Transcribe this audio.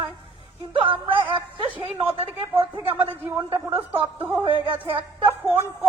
কিন্তু আমরা একটা সেই 9 তারিখের পর থেকে আমাদের জীবনটা পুরো স্তব্ধ হয়ে গেছে। একটা ফোন।